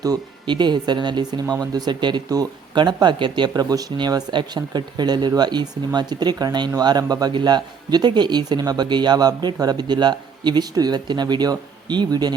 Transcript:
ಇದೇ ಹೆಸರಿನಲ್ಲಿ ಸಿನಿಮಾವೊಂದು ಸೆಟ್ಟೇರಿತ್ತು. ಗಣಪ ಖ್ಯಾತಿಯ ಪ್ರಭು ಶ್ರೀನಿವಾಸ್ ಆಕ್ಷನ್ ಕಟ್ ಹೇಳಲಿರುವ ಈ ಸಿನಿಮಾ ಚಿತ್ರೀಕರಣ ಇನ್ನೂ ಆರಂಭವಾಗಿಲ್ಲ. ಜೊತೆಗೆ ಈ ಸಿನಿಮಾ ಬಗ್ಗೆ ಯಾವ ಅಪ್ಡೇಟ್ ಹೊರಬಿದ್ದಿಲ್ಲ. ಇವಿಷ್ಟು ಇವತ್ತಿನ ವಿಡಿಯೋ. ಈ ವಿಡಿಯೋ.